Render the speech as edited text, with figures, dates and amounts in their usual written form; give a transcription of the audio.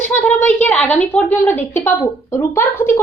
ধারাবাহিকের আগামী পর্বে আমরা দেখতে পাবো রূপার ক্ষতি।